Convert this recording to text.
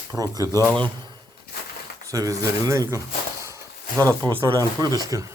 Прокидали. Все везде рівненько. Зараз повиставляємо плиточки.